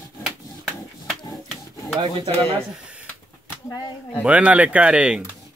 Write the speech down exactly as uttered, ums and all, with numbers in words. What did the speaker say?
Aquí está la masa. Buena, le Karen.